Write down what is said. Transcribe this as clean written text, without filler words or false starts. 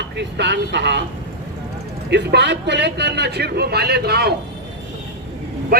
पाकिस्तान कहा। इस बात को लेकर न सिर्फ मालेगांव।